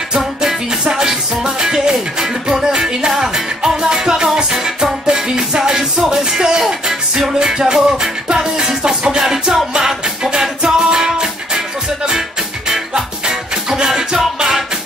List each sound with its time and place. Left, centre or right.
0.9 s music: right
12.6 s music: centre